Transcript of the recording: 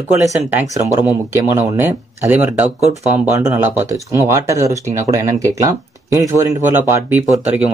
பெர்கோலேஷன் tanks ரொம்ப ரொம்ப முக்கியமான ஒன்று. அதே மாதிரி டக் அவுட் ஃபார்ம் பாண்டும் நல்லா பார்த்து வச்சுக்கோங்க. வாட்டர் ஹார்வெஸ்டிங்னா கூட என்னன்னு கேட்கலாம். யூனிட் 4 into 4 part B பொறுத்த வரைக்கும்.